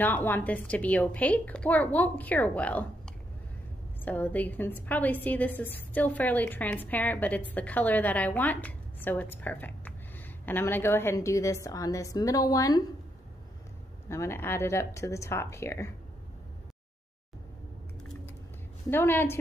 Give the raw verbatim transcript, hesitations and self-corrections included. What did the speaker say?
Not want this to be opaque or it won't cure well. So you can probably see this is still fairly transparent, but it's the color that I want, so it's perfect. And I'm gonna go ahead and do this on this middle one. I'm gonna add it up to the top here. Don't add too